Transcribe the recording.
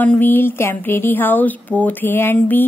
On wheel, temporary house, both A and B.